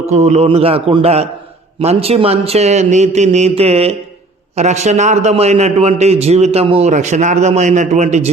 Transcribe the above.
లోను కాకుండా మంచి మంచే, నీతి నీతే, రక్షణార్థమైనటువంటి జీవితము, రక్షణార్థమైనటువంటి.